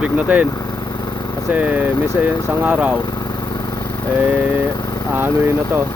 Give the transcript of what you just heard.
Natin. Kasi may isang araw eh ano yun na to.